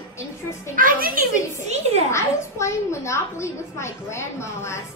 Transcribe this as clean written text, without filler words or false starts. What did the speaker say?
Interesting. I didn't even see that. I was playing Monopoly with my grandma last